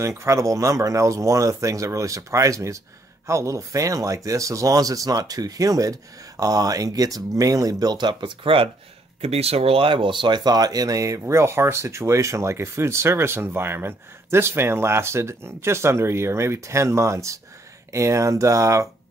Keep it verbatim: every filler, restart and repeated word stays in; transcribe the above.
Incredible number, and that was one of the things that really surprised me, is how a little fan like this, as long as it's not too humid uh, and gets mainly built up with crud, could be so reliable. So I thought in a real harsh situation like a food service environment, this fan lasted just under a year, maybe ten months. And uh,